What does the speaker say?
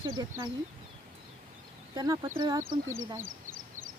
देत नाही. त्यांना पत्रव्यवहार पण केलेला आहे.